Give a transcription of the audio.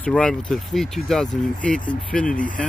Arrival to the fleet, 2008 Infiniti.